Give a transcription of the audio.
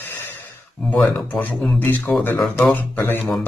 Bueno, pues un disco de los dos, Play.